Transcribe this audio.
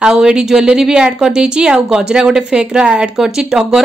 ଆଉ ଏଠି ଜୁଏଲାରୀ ବି ଆଡ଼୍ କରିଦେଇଛି, ଆଉ ଗଜରା ଗୋଟେ ଫେକ୍ର ଆଡ଼୍ କରିଛି, ଟଗର।